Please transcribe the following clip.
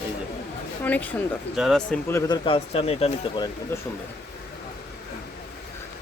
এই যে। অনেক সুন্দর। যারা সিম্পলের ভেতর কাজ চান, এটা নিতে পারেন, কিন্তু সুন্দর।